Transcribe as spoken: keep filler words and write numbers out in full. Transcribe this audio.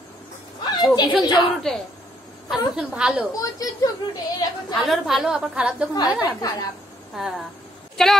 ভীষণ ঝগড়ুটে আর ভীষণ ভালো। প্রচুর ঝগড়ুটে, এরকম ভালোর ভালো, আবার খারাপ যখন হয় না খারাপ। হ্যাঁ। চলো।